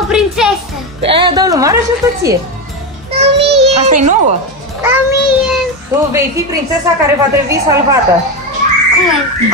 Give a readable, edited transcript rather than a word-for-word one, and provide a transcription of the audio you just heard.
Prințesă. Aia dau lui Mara și asta ție. Mie. Asta e nouă. Mie. Tu vei fi prințesa care va trebui salvată. Cum?